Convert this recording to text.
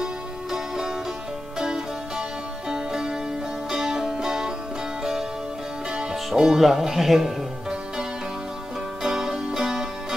That's all I have.